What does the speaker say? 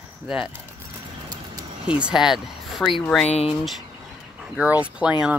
That he's had free range, girls playing on